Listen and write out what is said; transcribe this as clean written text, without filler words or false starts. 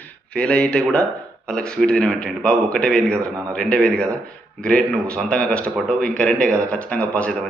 Fail అయితే కూడా వాళ్ళకి స్వీట్ తినబెట్టండి. బాబు ఒకటే పోయింది కదరా నాన్న, రెండే పోయింది కదా, గ్రేట్, నువ్వు సొంతంగా కష్టపడ్డావు, ఇంకా రెండే కదా, ఖచ్చితంగా పాస్ అవుతావు.